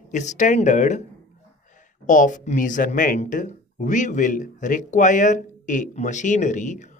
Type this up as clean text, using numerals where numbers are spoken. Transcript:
Standard of measurement, we will require a machinery.